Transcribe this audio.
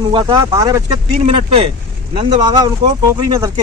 हुआ था 12:03 पे नंद बाबा उनको टोकरी में धर के।